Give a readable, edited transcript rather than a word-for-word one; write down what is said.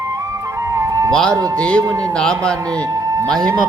వారు దేవుని నామాన్ని మహిమ.